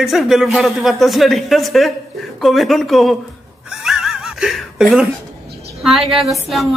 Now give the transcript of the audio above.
দেখছেন বেলুন ফাটাতে পারতেছ না, ঠিক আছে? কো বেলুন কো balloon. Hi guys, আসসালামু।